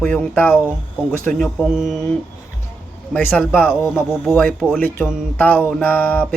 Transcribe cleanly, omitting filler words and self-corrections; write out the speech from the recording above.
Po yung tao, kung gusto nyo pong may salba o mabubuhay po ulit yung tao na.